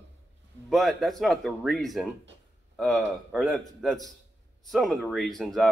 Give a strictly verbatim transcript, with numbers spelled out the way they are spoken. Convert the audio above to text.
But that's not the reason, uh, or that's, that's some of the reasons I